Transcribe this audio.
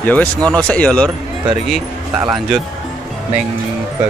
Ya wis ngono sik ya, Lur. Bar iki tak lanjut ning.